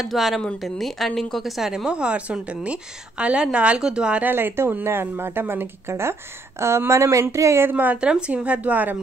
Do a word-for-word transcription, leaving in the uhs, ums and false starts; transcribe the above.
ద్వారం ఉంటుంది అండ్ ఇంకొకసారి ఏమో హార్స్ ఉంటుంది. అలా నాలుగు ద్వారాలు అయితే ఉన్నాయన్నమాట మనకి ఇక్కడ. మనం ఎంట్రీ అయ్యేది మాత్రం సింహద్వారం.